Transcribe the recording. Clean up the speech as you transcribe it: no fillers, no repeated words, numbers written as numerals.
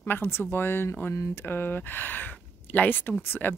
machen zu wollen und Leistung zu erbringen.